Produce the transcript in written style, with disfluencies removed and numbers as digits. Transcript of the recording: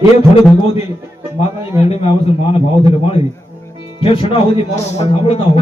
એ થોડી ભગવતી માતાજી મેલડીમાં આવે છે, માન ભાવથી રમાડી ઠેઠ છડા સુધી મારો અવાજ સાંભળતા હોય.